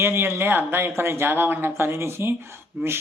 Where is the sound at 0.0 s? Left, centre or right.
Right.